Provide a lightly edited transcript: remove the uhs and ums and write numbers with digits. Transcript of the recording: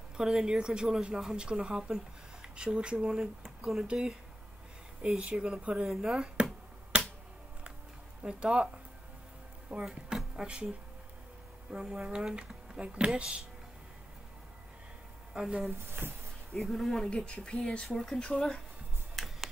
Put it into your controllers, nothing's going to happen. So what you're going to do is you're going to put it in there like that, or actually wrong way around, like this, and then you're going to want to get your PS4 controller.